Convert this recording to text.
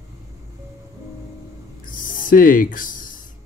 6.